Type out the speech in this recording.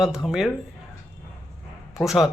ধামের প্রসাদ।